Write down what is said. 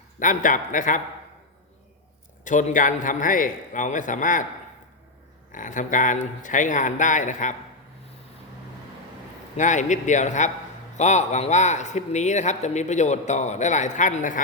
ด้ามจับนะครับ ชนกันทำให้เราไม่สามารถ ทำการใช้งานได้นะครับ ง่ายนิดเดียวนะครับ ก็หวังว่าคลิปนี้นะครับจะมีประโยชน์ต่อหลายๆท่านนะครับ